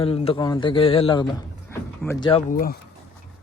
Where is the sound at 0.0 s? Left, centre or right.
Centre.